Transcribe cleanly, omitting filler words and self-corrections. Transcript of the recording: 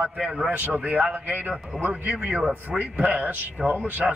Out there and wrestle the alligator. We'll give you a free pass to Homosassa.